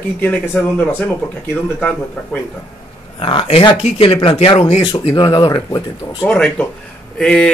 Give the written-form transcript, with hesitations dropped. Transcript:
Aquí tiene que ser donde lo hacemos, porque aquí es donde está nuestra cuenta. Ah, es aquí que le plantearon eso y no le han dado respuesta entonces. Correcto.